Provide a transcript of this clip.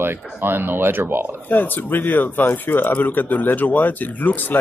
Like on the Ledger wallet? Yeah, it's really, if you have a look at the Ledger wallet, it looks like